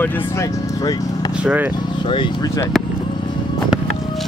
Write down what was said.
Or just straight? Straight. Straight. Straight. Recheck.